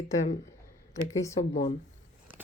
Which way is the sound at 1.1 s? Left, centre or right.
Centre.